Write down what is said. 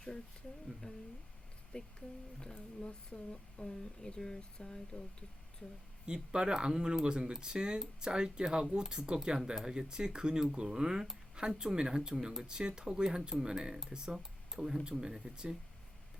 Shorten and thicken the muscle on either side of the jaw. 이빨을 악무는 것은, 그치? 짧게 하고 두껍게 한다. 알겠지? 근육을 한쪽 면에 한쪽 면, 그치? 턱의 한쪽 면에. 됐어? 턱의 한쪽 면에. 됐지?